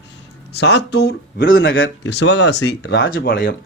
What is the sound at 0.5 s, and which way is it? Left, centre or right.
A man's voice, left.